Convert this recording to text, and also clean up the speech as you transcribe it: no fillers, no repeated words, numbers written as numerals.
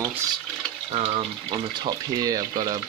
On the top here I've got a